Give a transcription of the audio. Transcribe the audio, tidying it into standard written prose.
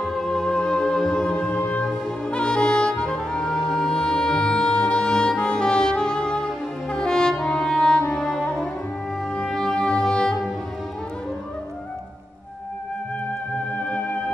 (no speech)